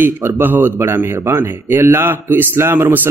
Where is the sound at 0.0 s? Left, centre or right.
Right.